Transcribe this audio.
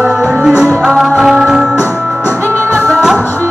We are thinking about you.